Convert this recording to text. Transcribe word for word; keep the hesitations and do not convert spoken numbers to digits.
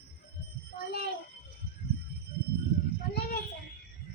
বলে বলে গেছে।